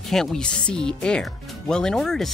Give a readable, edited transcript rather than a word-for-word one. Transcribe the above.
Can't we see air? Well, in order to